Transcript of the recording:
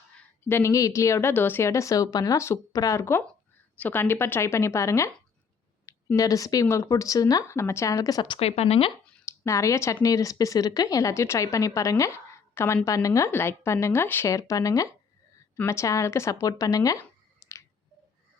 இதை நீங்கள் இட்லியோட தோசையோட சர்வ் பண்ணலாம், சூப்பராக இருக்கும். ஸோ கண்டிப்பாக ட்ரை பண்ணி பாருங்கள். இந்த ரெசிபி உங்களுக்கு பிடிச்சதுன்னா நம்ம சேனலுக்கு சப்ஸ்கிரைப் பண்ணுங்கள். நிறைய சட்னி ரெசிபிஸ் இருக்குது, எல்லாத்தையும் ட்ரை பண்ணி பாருங்கள். கமெண்ட் பண்ணுங்கள், லைக் பண்ணுங்கள், ஷேர் பண்ணுங்கள், நம்ம சேனலுக்கு சப்போர்ட் பண்ணுங்கள்.